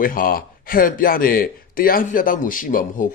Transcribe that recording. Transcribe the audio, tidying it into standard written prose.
ဟာဟန်ပြနဲ့တရားမျှတမှုရှိမှာမဟုတ်။